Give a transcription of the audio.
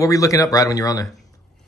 What were you looking up, Brad, when you were on there?